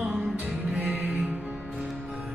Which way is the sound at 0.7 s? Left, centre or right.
Right.